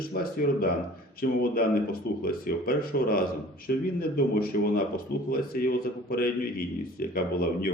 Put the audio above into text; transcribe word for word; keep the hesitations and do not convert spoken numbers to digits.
Перейшла Йордан, чому вода не послухалася його першого разу, що він не думав, що вона послухалася його за попередньою гідністю, яка була в нього.